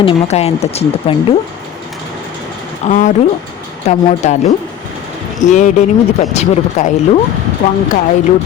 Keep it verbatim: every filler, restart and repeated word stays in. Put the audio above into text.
నిమ్మకాయ అంత చింతపండు, ఆరు టమోటాలు, ఏడెనిమిది పచ్చిమిరపకాయలు, వంకాయలు.